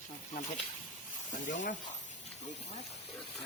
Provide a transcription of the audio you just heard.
น้ำเพชร ตันยงนะ ดีมาก